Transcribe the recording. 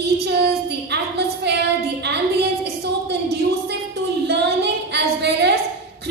Teachers, the atmosphere, the ambience is so conducive to learning as well as